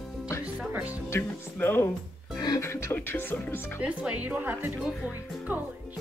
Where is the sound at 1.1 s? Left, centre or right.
Left.